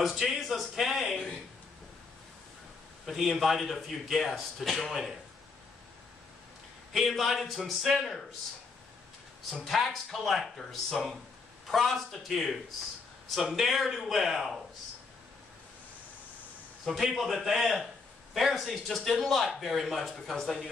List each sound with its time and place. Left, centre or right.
0.0 s a sound: centre
1.1 s a sound: centre
3.1 s a man's voice: centre
6.9 s a man's voice: centre
9.7 s a man's voice: centre
16.8 s a man's voice: centre